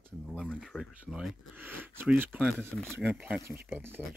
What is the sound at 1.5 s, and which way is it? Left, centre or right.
Speech, right.